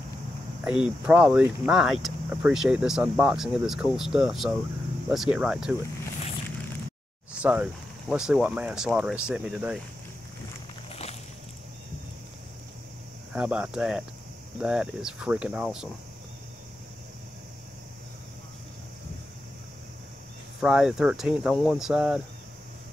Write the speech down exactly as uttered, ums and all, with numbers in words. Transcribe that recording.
He probably might appreciate this unboxing of this cool stuff, so let's get right to it. So, let's see what Manslaughter has sent me today. How about that? That is freaking awesome. Friday the thirteenth on one side.